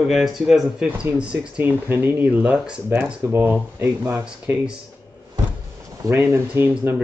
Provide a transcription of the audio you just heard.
Guys, 2015-16 Panini Lux Basketball 8-box case. Random teams number